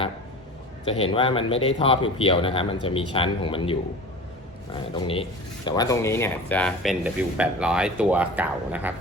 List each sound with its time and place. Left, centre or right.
0.9 s speech: centre